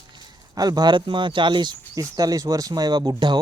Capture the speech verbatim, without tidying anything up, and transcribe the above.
હાલ ભારતમાં ચાલીસ પિસ્તાલીસ વર્ષમાં એવા બુઢ્ઢાઓ.